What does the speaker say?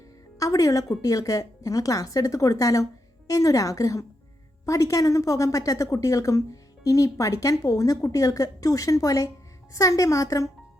അവിടെയുള്ള കുട്ടികൾക്ക് ഞങ്ങൾ ക്ലാസ് എടുത്ത് കൊടുത്താലോ എന്നൊരാഗ്രഹം. പഠിക്കാനൊന്നും പോകാൻ പറ്റാത്ത കുട്ടികൾക്കും ഇനി പഠിക്കാൻ പോകുന്ന കുട്ടികൾക്ക് ട്യൂഷൻ പോലെ സൺഡേ മാത്രം.